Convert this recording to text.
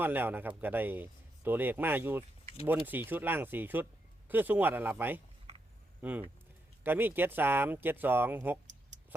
วณแล้วนะครับ ก็ได้ตัวเลขมาอยู่บน4ชุดล่าง4ชุด คือสุงวดอันหลับไหม ก็มี73 72 6